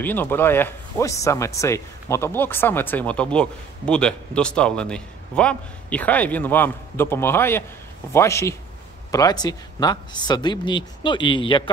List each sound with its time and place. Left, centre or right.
0.0 s speech: centre